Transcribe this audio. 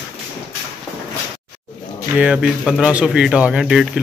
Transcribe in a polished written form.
ये अभी 1500 फीट आ गए हैं, 1.5 किलो।